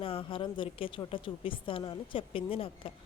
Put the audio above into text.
ఆహారం దొరికే చోట చూపిస్తాను అని చెప్పింది నక్క.